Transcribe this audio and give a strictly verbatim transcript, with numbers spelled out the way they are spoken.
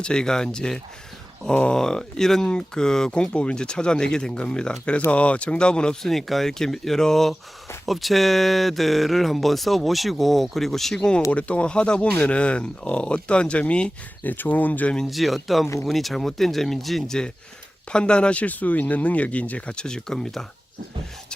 저희가 이제 어, 이런 그 공법을 이제 찾아내게 된 겁니다. 그래서 정답은 없으니까 이렇게 여러 업체들을 한번 써보시고, 그리고 시공을 오랫동안 하다 보면은 어, 어떠한 점이 좋은 점인지 어떠한 부분이 잘못된 점인지 이제 판단하실 수 있는 능력이 이제 갖춰질 겁니다.